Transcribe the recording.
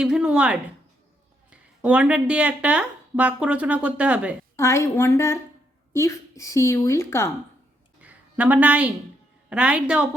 Given word. Wonder দিয়ে একটা বাক্য রচনা করতে হবে। I wonder if she will come. Number 9, write the.